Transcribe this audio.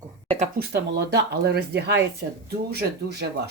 Капуста молода, але роздягається дуже-дуже важко.